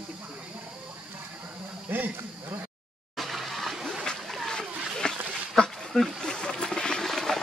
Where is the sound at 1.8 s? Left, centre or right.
Right.